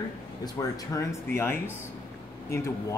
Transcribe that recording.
Is where it turns the ice into water.